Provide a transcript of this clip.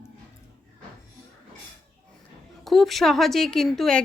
খুব সহজেই কিন্তু।